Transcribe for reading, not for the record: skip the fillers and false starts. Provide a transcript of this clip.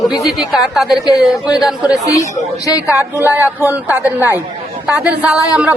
ভিজিটি card তাদেরকে পরিধান করেছি, সেই কার্ডগুলো এখন তাদের নাই। তাদের জ্বালায় আমরা।